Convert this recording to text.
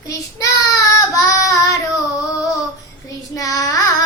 Krishna ಬಾರೋ ಕೃಷ್ಣ.